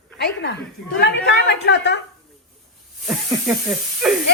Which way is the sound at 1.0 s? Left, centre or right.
Left.